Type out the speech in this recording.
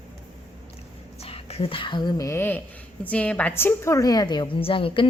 자, 그 다음에 이제 마침표를 해야 돼요. 문장이 끝.